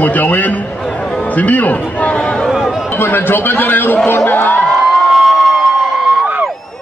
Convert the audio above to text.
Mmoja wenu, si ndio? Kwenda nchoka njara ya rukone.